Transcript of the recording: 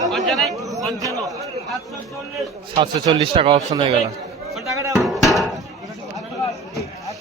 740 টাকা অপশন হয়ে গেল।